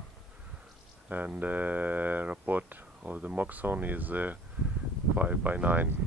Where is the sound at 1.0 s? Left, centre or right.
Right.